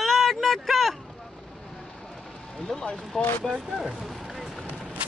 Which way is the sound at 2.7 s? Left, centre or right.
Centre.